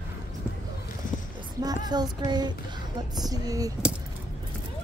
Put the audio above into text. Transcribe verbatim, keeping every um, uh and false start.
This mat feels great. Let's see.